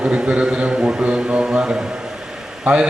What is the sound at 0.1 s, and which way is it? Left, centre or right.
A man's voice, centre.